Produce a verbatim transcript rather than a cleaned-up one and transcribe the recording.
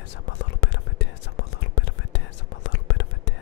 I'm a little bit of a tiz, I'm a little bit of a tiz, I'm a little bit of a tiz.